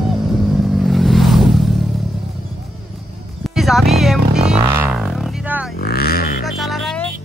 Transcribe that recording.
अभी MT Nandita चला रहा है।